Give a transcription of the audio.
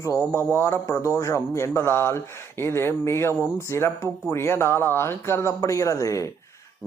சோமவார பிரதோஷம் என்பதால் இது மிகவும் சிறப்புக்குரிய நாளாக கருதப்படுகிறது.